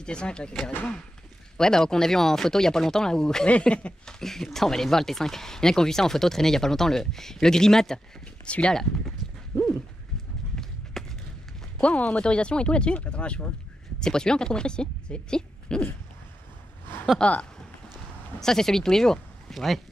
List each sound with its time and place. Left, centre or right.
0.0 s speech: left
0.5 s speech: centre
3.6 s speech: left
4.0 s speech: centre
8.5 s speech: left
10.5 s run: centre
11.8 s speech: left
13.9 s speech: centre
17.2 s speech: left
18.4 s speech: centre
19.5 s speech: centre